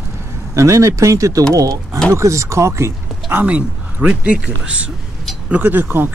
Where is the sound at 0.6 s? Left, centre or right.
Right.